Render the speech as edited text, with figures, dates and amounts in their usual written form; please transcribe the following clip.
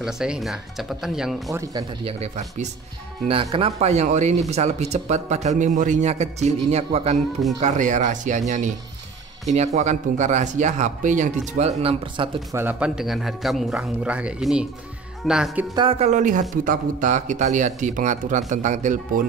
Selesai. Nah, cepetan yang ori kan dari yang refurbish. Nah, kenapa yang ori ini bisa lebih cepat padahal memorinya kecil? Ini aku akan bongkar ya rahasianya nih. Ini aku akan bongkar rahasia HP yang dijual 6/128 dengan harga murah-murah kayak gini. Nah, kita kalau lihat buta-buta, kita lihat di pengaturan tentang telepon.